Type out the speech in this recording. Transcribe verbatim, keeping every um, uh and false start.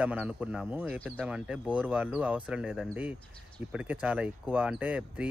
అనుకున్నాము. వేపిద్దామంటే బోర్ వాళ్ళు అవసరం లేదండి, ఇప్పటికే చాలా ఎక్కువ, అంటే త్రీ.